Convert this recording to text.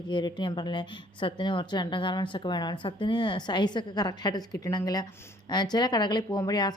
കയറിയിട്ട് ഞാൻ പറഞ്ഞില്ലേ, സത്തിന് കുറച്ച് അണ്ടർ ഗാർമെൻറ്റ്സ് ഒക്കെ വേണം. സത്തിന് സൈസൊക്കെ കറക്റ്റായിട്ട് കിട്ടണമെങ്കിൽ ചില കടകളിൽ പോകുമ്പോഴേ ആ.